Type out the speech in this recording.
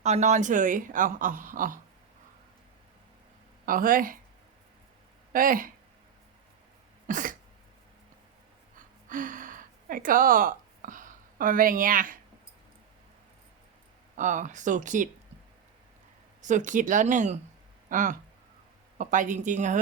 เอานอนเฉย เอาเอาเอา เอาเฮ้ย เฮ้ย ไอ้ก็ มันเป็นอย่างเงี้ย อ๋อสู่ขิด สู่ขิดแล้วหนึ่งอ่า เอาไปจริงๆอะเฮ้ย